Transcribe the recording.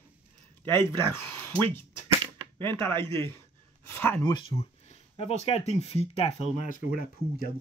Jävla skit! Vänta lite. Fan också. Varför ska allting fitta för när jag ska hålla på?